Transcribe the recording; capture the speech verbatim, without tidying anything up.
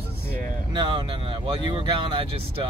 Yeah. No, no, no, no. While you were gone, I just uh,